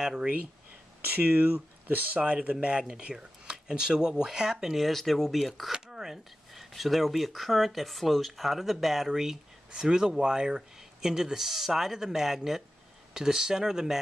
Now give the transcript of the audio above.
Battery to the side of the magnet here. And so what will happen is there will be a current. So there will be a current that flows out of the battery through the wire into the side of the magnet, to the center of the magnet.